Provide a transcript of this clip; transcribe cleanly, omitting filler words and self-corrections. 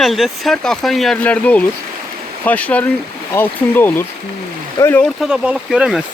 Genelde sert akan yerlerde olur. Taşların altında olur. Öyle ortada balık göremezsin.